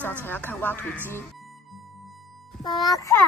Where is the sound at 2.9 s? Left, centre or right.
Centre.